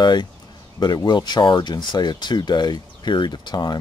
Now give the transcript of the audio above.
But it will charge in, say, a 2-day period of time.